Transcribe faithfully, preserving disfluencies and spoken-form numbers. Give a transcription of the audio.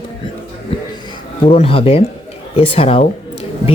পূরণ হবে। এছাড়াও।